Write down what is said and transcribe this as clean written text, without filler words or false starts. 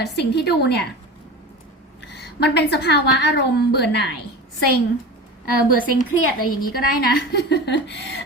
สิ่งที่ดูเนี่ย มันเป็นสภาวะอารมณ์เบื่อหน่ายเซ็งเบื่อเซ็งเครียดอะไรอย่างนี้ก็ได้นะ